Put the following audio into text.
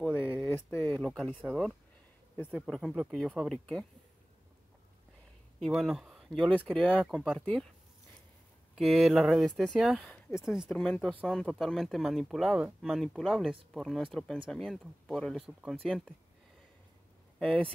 De este localizador, este por ejemplo que yo fabriqué. Y bueno, yo les quería compartir que la radiestesia, estos instrumentos son totalmente manipulables por nuestro pensamiento, por el subconsciente.